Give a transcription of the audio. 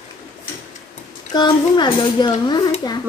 Cơm cũng là đồ giường á hả cha?